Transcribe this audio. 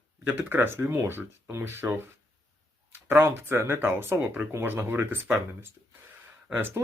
Я підкреслюю, можуть, тому що Трамп — це не та особа, про яку можна говорити з впевненістю.